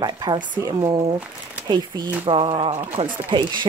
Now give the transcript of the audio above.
Like paracetamol, hay fever, constipation.